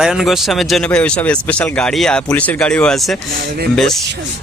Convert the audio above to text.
নারায়ণ গোস্বামীর জন্য ভাই ওইসব স্পেশাল গাড়ি আর পুলিশের গাড়িও আছে বেশ।